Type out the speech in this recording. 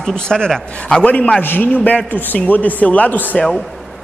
Tudo sarará. Agora imagine, Humberto, o Senhor desceu lá do céu.